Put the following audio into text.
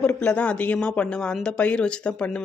பருப்பில் தான் அதிகமாக பண்ணுவேன். அந்த பயிர் வச்சு தான் பண்ணுவேன்.